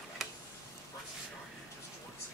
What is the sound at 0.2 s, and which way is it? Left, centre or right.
Tick-tock, centre.